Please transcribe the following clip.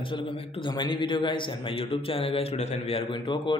Welcome back to the my new video guys and my YouTube channel guys. Today friend we are going to talk about